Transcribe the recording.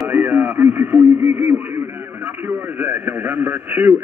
QRZ, November 2.